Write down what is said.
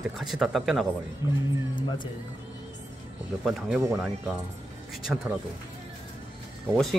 같이 다 닦여 나가 버리니까. 맞아요. 몇 번 당해보고 나니까 귀찮더라도. Washing.